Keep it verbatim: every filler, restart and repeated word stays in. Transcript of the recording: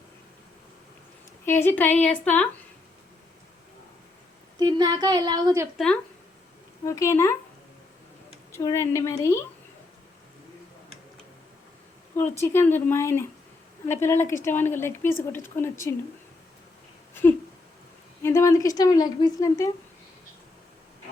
వేసి ట్రై చేస్తా, తిన్నాక ఎలాగో చెప్తా, ఓకేనా? చూడండి మరి. ఇప్పుడు చికెన్ చూడు, మా ఆయన అలా పిల్లలకి ఇష్టమని లెగ్ పీస్ కొట్టించుకొని వచ్చిండు. ఎంతమందికి ఇష్టం ఈ లెగ్ పీసులు అంటే?